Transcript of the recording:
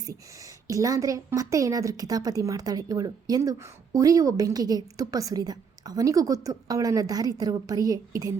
ಇಲ್ಲಾಂದರೆ ಮತ್ತೆ ಏನಾದರೂ ಕಿತಾಪತಿ ಮಾಡ್ತಾಳೆ ಇವಳು ಎಂದು ಉರಿಯುವ ಬೆಂಕಿಗೆ ತುಪ್ಪ ಸುರಿದ. ಅವನಿಗೂ ಗೊತ್ತು ಅವಳನ್ನು ದಾರಿ ತರುವ ಪರಿಯೇ ಇದೆಂದು.